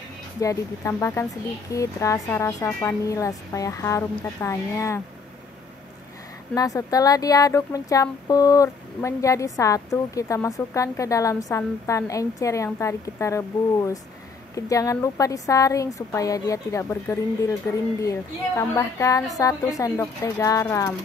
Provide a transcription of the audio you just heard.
Jadi ditambahkan sedikit rasa-rasa vanila supaya harum katanya. Nah, setelah diaduk mencampur menjadi satu, kita masukkan ke dalam santan encer yang tadi kita rebus. Jangan lupa disaring supaya dia tidak bergerindil-gerindil. Tambahkan 1 sendok teh garam.